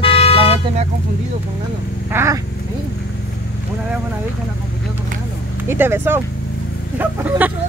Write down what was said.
La gente me ha confundido con Nano. Ah. Sí. Una vez una bicha me confundió con Nano. ¿Y te besó?